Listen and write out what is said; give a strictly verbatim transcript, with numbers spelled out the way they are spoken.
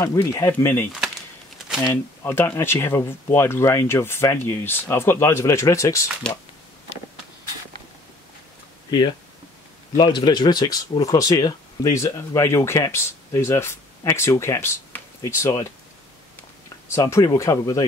I don't really have many, and I don't actually have a wide range of values. I've got loads of electrolytics, like here, loads of electrolytics all across here. These are radial caps, these are axial caps each side. So I'm pretty well covered with these.